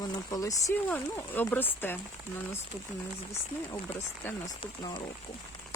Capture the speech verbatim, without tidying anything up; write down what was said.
Воно полисіло, ну, обросте на наступне з весни, обросте наступного року.